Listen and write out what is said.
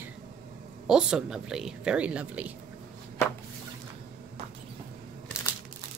Also lovely. Very lovely.